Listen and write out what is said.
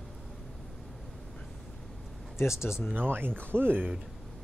This does not include